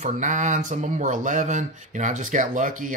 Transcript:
for 9, some of them were 11. You know, I just got lucky.